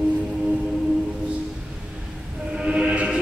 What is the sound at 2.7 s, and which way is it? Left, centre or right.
Music, right.